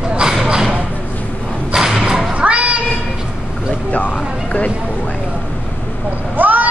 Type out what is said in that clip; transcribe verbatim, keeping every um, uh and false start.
Three. Good dog. Good boy. One.